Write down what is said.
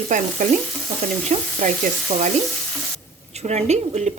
ఉల్లిపాయ ముక్కల్ని ఒక నిమిషం ఫ్రై చేసుకోవాలి. చూడండి, ఉల్లిపాయ.